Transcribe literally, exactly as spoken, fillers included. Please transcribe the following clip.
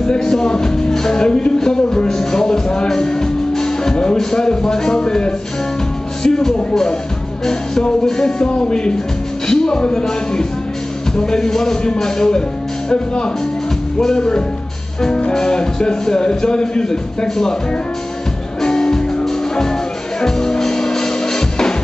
Next song, uh, we do cover versions all the time. Uh, we try to find something that's suitable for us. So with this song, we grew up in the nineties. So maybe one of you might know it. If not, whatever. Uh, just uh, enjoy the music. Thanks a lot.